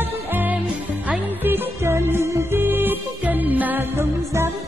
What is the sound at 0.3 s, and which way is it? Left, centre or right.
Music, right.